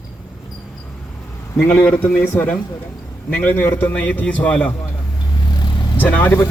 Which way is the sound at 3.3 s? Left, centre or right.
Left.